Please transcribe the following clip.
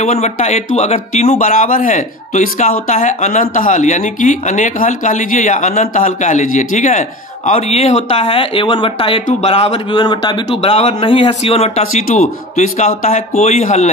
A1 बट्टा A2 अगर तीनों बराबर है तो इसका होता है अनंत हल, यानी कि अनेक हल कह लीजिए या अनंत हल कह लीजिए, ठीक है। और ये होता है A1 बट्टा A2 बराबर B1 बट्टा B2 बराबर नहीं है C1 बट्टा C2, तो इसका होता है कोई हल।